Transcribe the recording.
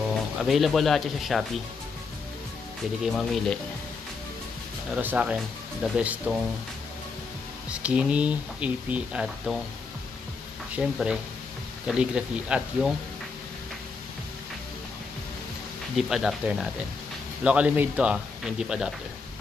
Available lahat siya sa Shopee. Pwede kayo mamili. Pero sa akin, the best tong skinny AP at tong syempre calligraphy at yung deep adapter natin. Locally made to yung deep adapter.